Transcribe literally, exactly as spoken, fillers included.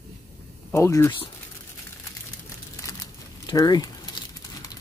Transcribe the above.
Folgers. Terry.